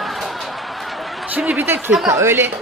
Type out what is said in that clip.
Şimdi bir dakika, öyle.